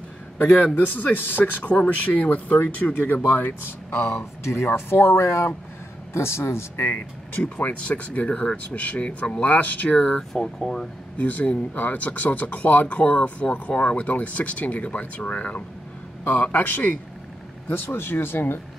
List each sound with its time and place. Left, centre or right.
0.4 s speech: left
1.7 s speech: left
3.3 s speech: left
7.6 s speech: left
10.3 s speech: centre
11.1 s speech: left